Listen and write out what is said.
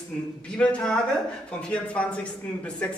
Bibeltage vom 24. bis